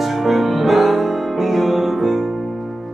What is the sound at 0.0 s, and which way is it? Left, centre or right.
Music, centre.